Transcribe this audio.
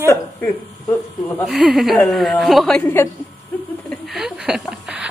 Monyet.